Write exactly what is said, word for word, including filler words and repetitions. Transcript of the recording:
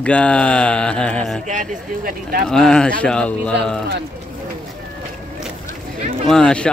Si gadis juga didapat. Masya Allah. Masya.